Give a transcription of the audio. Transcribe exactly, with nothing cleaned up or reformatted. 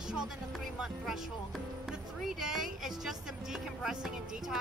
And the three month threshold. The three day is just them decompressing and detox.